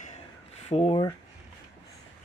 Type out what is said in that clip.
4.